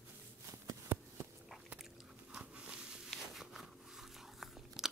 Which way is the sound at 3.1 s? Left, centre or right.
Centre.